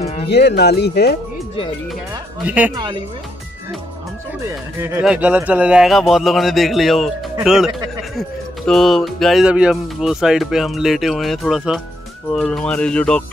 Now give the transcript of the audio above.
ये नाली है, ये जेरी है, ये नाली में हम सो रहे हैं। यार गलत चला जाएगा, बहुत लोगों ने देख लिया वो, छोड़। तो गाइस अभी हम वो साइड पे हम लेटे हुए हैं थोड़ा सा, और हमारे जो डॉक्टर।